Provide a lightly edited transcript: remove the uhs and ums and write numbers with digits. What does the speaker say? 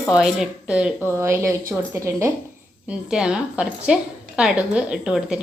Oil ഒഴിച്ച് കൊടുത്തിട്ടുണ്ട്. എന്നിട്ട് നമ്മൾ കുറച്ച് കടുക് ഇട്ട് കൊടുത്തിട്ടുണ്ട്.